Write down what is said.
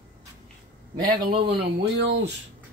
Mag aluminum wheels.